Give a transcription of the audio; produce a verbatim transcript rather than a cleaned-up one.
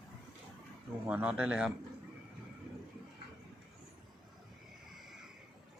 ดูหัวน็อตได้เลยครับ